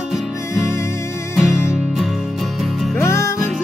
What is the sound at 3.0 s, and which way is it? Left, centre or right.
Music, left.